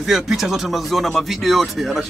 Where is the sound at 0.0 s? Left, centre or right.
Centre.